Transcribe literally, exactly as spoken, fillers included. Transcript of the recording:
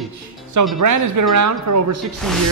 So the brand has been around for over sixty years.